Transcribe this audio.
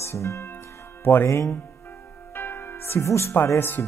Porém, se vos parece